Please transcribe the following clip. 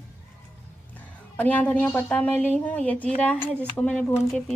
और यहाँ धनिया पत्ता मैं ली हूँ। ये जीरा है जिसको मैंने भून के।